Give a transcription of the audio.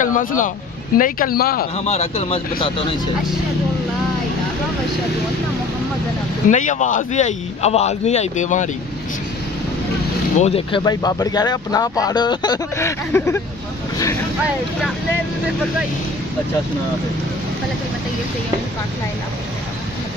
कलमा सुना। नहीं, कलमा। हमारा कलमा बताता हूँ ना इसे। अशहदु अल्ला इलाहा व अशहदु अन्ना मुहम्मदन। नहीं, आवाज़ नहीं आई, आवाज़ नहीं आई थे हमारी। वो देखे भाई, बाबर कह रहे अपना पढ़। अच्छा सुना फिर।